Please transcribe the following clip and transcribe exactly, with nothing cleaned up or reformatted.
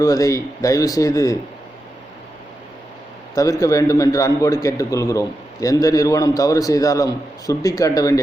விடுவதை தயவுசெய்து தவிர்க்க வேண்டும் என்று அன்போடு கேட்டுக்கொள்கிறோம். எந்த நிறுவனம் தவறு செய்தாலும் சுட்டிக்காட்ட வேண்டிய.